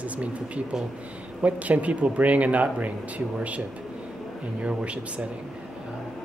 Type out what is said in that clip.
This mean for people? What can people bring and not bring to worship in your worship setting?